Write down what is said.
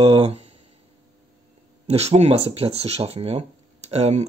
eine Schwungmasse Platz zu schaffen, ja.